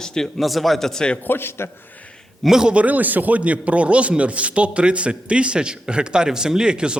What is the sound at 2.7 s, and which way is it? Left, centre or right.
Speech, right.